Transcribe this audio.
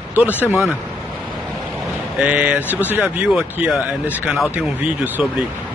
Toda semana. Se você já viu aqui nesse canal, tem um vídeo sobre